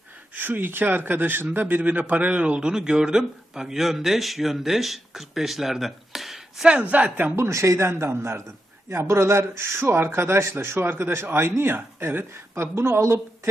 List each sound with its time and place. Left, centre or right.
0.3 s a man's voice: right; by 6.7 s centre
6.9 s speech: centre
7.3 s speech: right